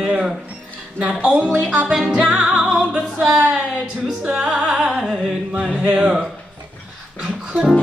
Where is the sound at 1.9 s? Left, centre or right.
Centre.